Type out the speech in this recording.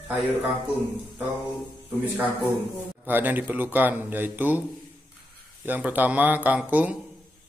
Sayur kangkung atau tumis kangkung. Bahan yang diperlukan yaitu yang pertama kangkung.